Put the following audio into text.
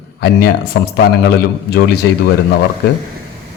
അന്യ സംസ്ഥാനങ്ങളിലും ജോലി ചെയ്തു വരുന്നവർക്ക്.